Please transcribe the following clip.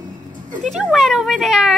Did you wet over there?